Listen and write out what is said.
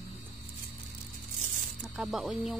Nakabaon yung